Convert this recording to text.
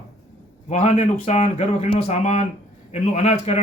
વાહનને નુકસાન, ઘરવખરીનો સામાન, એમનું અનાજ.